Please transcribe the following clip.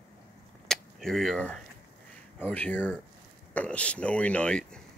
Here we are, out here on a snowy night.